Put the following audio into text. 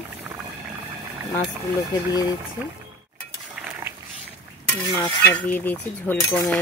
মাছগুলোকে দিয়ে দিচ্ছি। মাছটা দিয়ে দিয়েছি, ঝোল কমে।